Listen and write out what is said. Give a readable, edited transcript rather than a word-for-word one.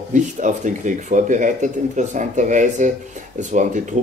Nicht auf den Krieg vorbereitet, interessanterweise. Es waren die Truppen.